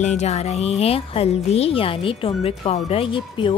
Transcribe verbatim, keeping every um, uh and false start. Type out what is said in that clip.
जा रहे हैं हल्दी यानी टर्मरिक पाउडर। ये प्योर।